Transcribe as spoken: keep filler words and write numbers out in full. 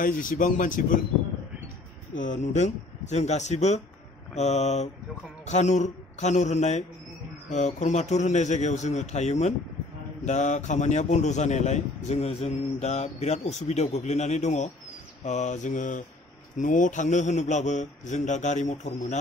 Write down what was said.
जेसेबां मानसिफोर नुदों जों गासिबो खानुर खानुर होननाय खरमाथुर होननाय जायगायाव जोङो थायोमोन। दा खामानिया बन्द' जानायलाय जोङो जों दा बिराद असुबिदायाव गोग्लैनानै दङ। जोङो न'आव थांनो होनोब्लाबो जों दा गारि मथर मोना।